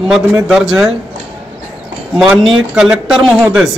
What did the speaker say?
मद में दर्ज है। माननीय कलेक्टर महोदय से।